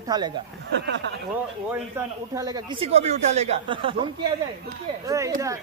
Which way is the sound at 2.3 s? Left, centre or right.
Centre.